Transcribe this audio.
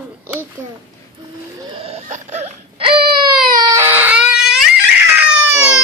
Itu. Oh.